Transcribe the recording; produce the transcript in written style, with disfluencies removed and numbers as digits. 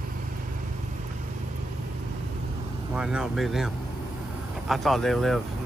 Why not be them? I thought they lived.